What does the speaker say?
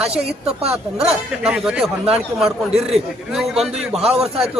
ಆಸೆ ಇತ್ತಪ್ಪ ಅಂತಂದ್ರೆ ನಮ್ಮ ಜೊತೆ ಹೊಂದಾಣಿಕೆ ಮಾಡ್ಕೊಂಡಿರ್ರಿ. ನೀವು ಬಂದು ಈಗ ಬಹಳ ವರ್ಷ ಆಯ್ತು.